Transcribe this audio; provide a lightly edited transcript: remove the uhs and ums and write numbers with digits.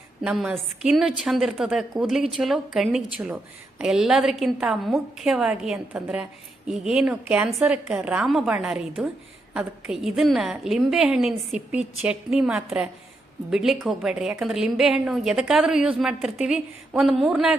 ನಮ್ಮ ಸ್ಕಿನ್ನು ಚಂದ ಇರ್ತದೆ, ಕೂದ್ಲಿಗೆ ಚಲೋ, ಕಣ್ಣಿಗೆ ಚಲೋ. ಎಲ್ಲದಕ್ಕಿಂತ ಮುಖ್ಯವಾಗಿ ಅಂತಂದ್ರೆ ಈಗೇನು ಕ್ಯಾನ್ಸರ್ಕ್ಕೆ ರಾಮಬಾಣ ರೀ ಇದು. ಅದಕ್ಕೆ ಇದನ್ನು ಲಿಂಬೆಹಣ್ಣಿನ ಸಿಪ್ಪಿ ಚಟ್ನಿ ಮಾತ್ರ ಬಿಡ್ಲಿಕ್ಕೆ ಹೋಗಬೇಡ್ರಿ. ಯಾಕಂದ್ರೆ ಲಿಂಬೆಹಣ್ಣು ಎದಕ್ಕಾದರೂ ಯೂಸ್ ಮಾಡ್ತಿರ್ತೀವಿ. ಒಂದು 3-4.